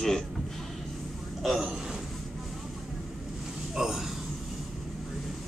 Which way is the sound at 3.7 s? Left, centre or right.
Centre.